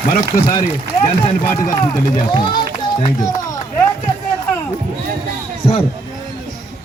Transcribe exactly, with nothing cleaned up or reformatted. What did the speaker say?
మరొక్కసారి జనసేన పార్టీ తరఫున తెలియజేస్తున్నాం. Thank you. Sir.